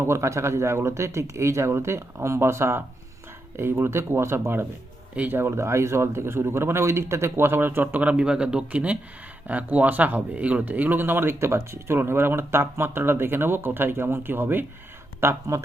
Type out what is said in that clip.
কাছাকাছি জায়গাগুলোতে, ঠিক এই জায়গাগুলোতে, আমবাসা এইগুলোতে কুয়াশা বাড়বে। এই জায়গাগুলোতে আইজল থেকে শুরু করে মানে ওই দিকটাতে কুয়াশা বাড়বে। চট্টগ্রাম বিভাগের দক্ষিণে কুয়াশা হবে এগুলোতে, এগুলো কিন্তু আমরা দেখতে পাচ্ছি। চলুন এবার আমরা তাপমাত্রাটা দেখে নেব কোথায় কেমন কী হবে। তাপমাত্রা।